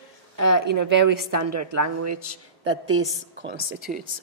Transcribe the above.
In a very standard language that this constitutes